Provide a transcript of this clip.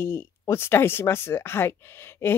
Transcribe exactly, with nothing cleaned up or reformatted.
お伝えします。はい。え